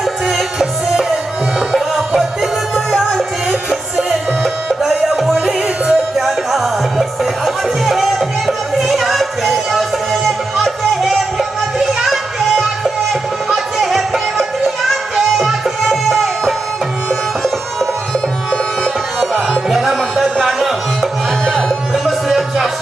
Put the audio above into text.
खिसे कापतील तयांचे खिसे, दया मुळीच त्यांना नसे. असे हे प्रेम स्त्रियांचे असे, असे हे प्रेम स्त्रियांचे असे, असे हे प्रेम स्त्रियांचे असे. याला म्हणतात गाणं. प्रेमस्त्रियांच्या.